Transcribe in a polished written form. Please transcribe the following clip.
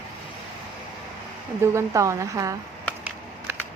มาดูกันต่อนะคะ